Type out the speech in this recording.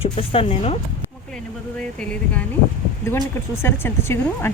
చూపిస్తాను నేను. మొక్కలు ఎన్ని బతుకుతాయో తెలియదు కానీ ఇదిగోండి ఇక్కడ చూసారా చింత చిగురు.